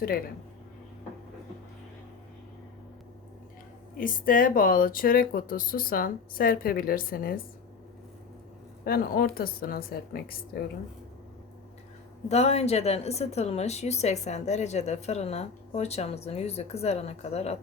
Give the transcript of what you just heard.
Sürelim. İsteğe bağlı çörek otu, susam serpebilirsiniz. Ben ortasına serpmek istiyorum. Daha önceden ısıtılmış 180 derecede fırına poğaçamızın yüzü kızarana kadar.